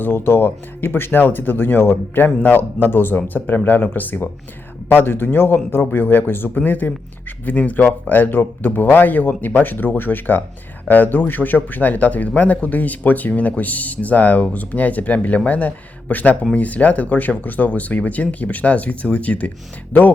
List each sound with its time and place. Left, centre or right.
0.0 s speech: left